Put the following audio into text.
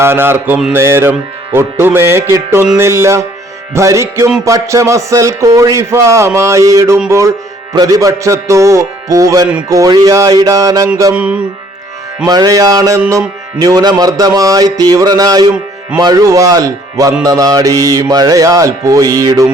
ആർക്കും നേരം ഒട്ടുമേ കിട്ടുന്നില്ല. ഭരിക്കും പക്ഷമസൽ കോഴി ഫാമായിടുമ്പോൾ പ്രതിപക്ഷത്തോ പൂവൻ കോഴിയായിടാനംഗം. മഴയാണെന്നും ന്യൂനമർദ്ദമായി തീവ്രനായും മഴുവാൽ വന്ന നാടീ മഴയാൽ പോയിടും.